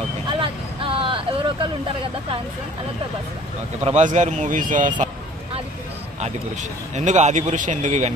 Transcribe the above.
అలా ఎవరో ఒకరు ఉంటారు కదా ఫ్యాన్స్, అలా ప్రభాస్. ఓకే, ప్రభాస్ గారు మూవీస్? ఆదిపురుష్. ఆదిపురుష్ ఎందుకు? ఆదిపురుష్ ఎందుకు?